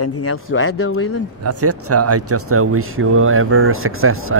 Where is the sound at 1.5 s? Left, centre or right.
Right.